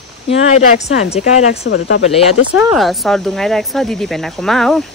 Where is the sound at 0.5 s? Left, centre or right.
Left.